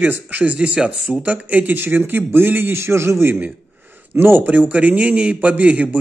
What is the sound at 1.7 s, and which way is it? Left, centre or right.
A man's voice, right.